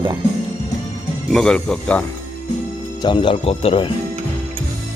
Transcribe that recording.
먹을 것과 잠잘 곳들을.